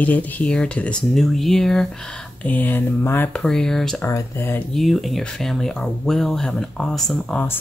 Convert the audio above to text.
It here to this new year, and my prayers are that you and your family are well, have an awesome, awesome